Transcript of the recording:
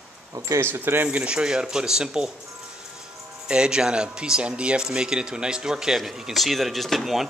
Okay, so today I'm going to show you how to put a simple edge on a piece of MDF to make it into a nice door cabinet. You can see that I just did one.